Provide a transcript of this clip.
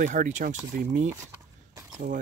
Hearty chunks of the meat. So